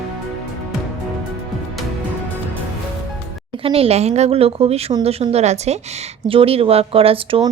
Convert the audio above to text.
এখানে লেহেঙ্গাগুলো খুবই সুন্দর সুন্দর আছে, জরির ওয়ার্ক করা, স্টোন।